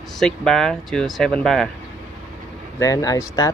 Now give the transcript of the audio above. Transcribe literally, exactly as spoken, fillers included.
six bar to seven bar. Then I start.